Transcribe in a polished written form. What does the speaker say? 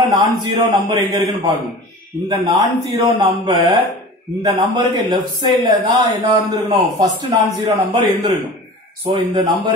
நான் zero number எங்க இருக்குன்னு பார்க்கணும். இந்த நான் ஜீரோ நம்பர் இந்த நம்பருக்கு லெஃப்ட் சைடுல தான் என்ன இருந்திருக்கணும், ஃபர்ஸ்ட் நான் ஜீரோ நம்பர் இருந்திருக்கணும். சோ இந்த நம்பர்.